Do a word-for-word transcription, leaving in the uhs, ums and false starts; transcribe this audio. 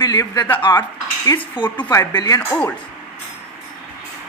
Believed that the Earth is four to five billion old.